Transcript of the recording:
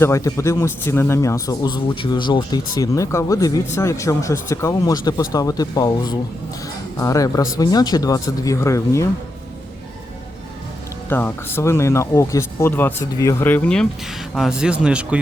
Давайте подивимось ціни на м'ясо. Озвучую жовтий цінник, а ви дивіться, якщо вам щось цікаво, можете поставити паузу. Ребра свинячі 22 гривні. Так, свинина окіст по 22 гривні. Зі знижкою.